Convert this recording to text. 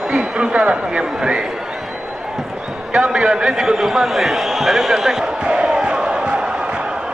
Disfrutada siempre. Cambio el Atlético Tucumán. Salió.